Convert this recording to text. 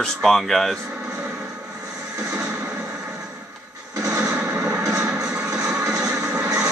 Spawn guys.